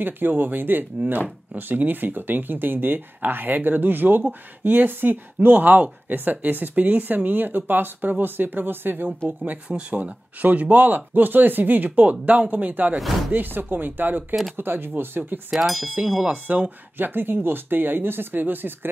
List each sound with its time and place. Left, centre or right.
0.0 s speech: right
9.4 s speech: right
16.0 s speech: right
17.0 s speech: right